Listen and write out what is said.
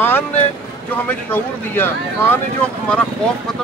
खान ने जो हमें शऊर दिया, खान ने जो हमारा खौफ खत्म।